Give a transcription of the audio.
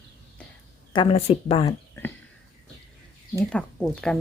กำละ10 บาท นี่ผักกูดกัน